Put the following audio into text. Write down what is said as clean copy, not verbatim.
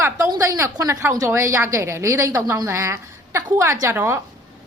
3သိန်းနဲ့7000ကျော်ပဲရခဲ့တယ်4သိန်း3000တန်တစ်ခုကကြတော့။